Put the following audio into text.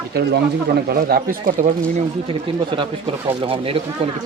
ভিতরে লংজিভিটি অনেক ভালো, রাফ ইউজ করতে পারবেন। মিনিমাম 2 থেকে 3 বছর রাফ ইউজ করার প্রবলেম হবে না, এরকম কোয়ালিটি।